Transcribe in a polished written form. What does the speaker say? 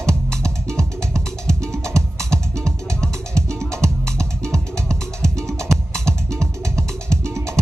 (no speech)